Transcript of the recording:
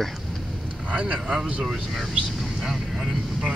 I know. I was always nervous to come down here. I didn't, but.